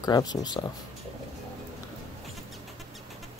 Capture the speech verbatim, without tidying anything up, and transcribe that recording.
Grab some stuff.